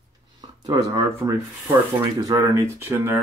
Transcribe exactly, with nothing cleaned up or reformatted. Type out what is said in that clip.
It's always hard for me part for me because right underneath the chin there.